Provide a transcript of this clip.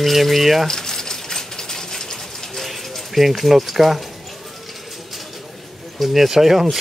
Nie mija. Pięknotka. Podniecająca.